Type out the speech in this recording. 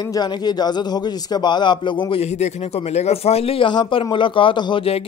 जाने की इजाजत होगी, जिसके बाद आप लोगों को यही देखने को मिलेगा। फाइनली यहाँ पर मुलाकात हो जाएगी।